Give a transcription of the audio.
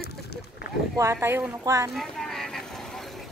Kukuha tayo, no kwan.